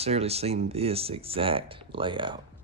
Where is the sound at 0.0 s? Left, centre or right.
Centre.